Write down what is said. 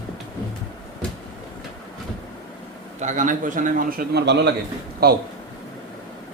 টাকা নাই পয়সা নাই মানুষের তোমার ভালো লাগে? কও।